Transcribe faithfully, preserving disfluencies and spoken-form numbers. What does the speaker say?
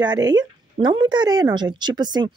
Areia, não muita areia não, gente, tipo assim,